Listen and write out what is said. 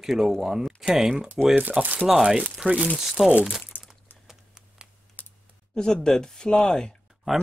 One came with a fly pre-installed. There's a dead fly. I'm